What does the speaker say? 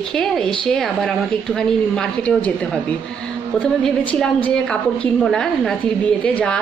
দেখে এসে আবার আমাকে একটুখানি মার্কেটেও যেতে হবে। প্রথমে ভেবেছিলাম যে কাপড় কিনবো না নাতির বিয়েতে, যা